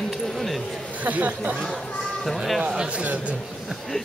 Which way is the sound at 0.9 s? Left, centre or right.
Right.